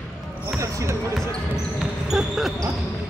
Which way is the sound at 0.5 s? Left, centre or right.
Right.